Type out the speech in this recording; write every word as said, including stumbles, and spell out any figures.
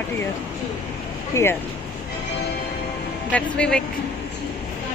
Here. Here. That's Vivek.